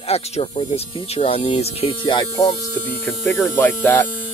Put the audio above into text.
Extra for this feature on these KTI pumps to be configured like that.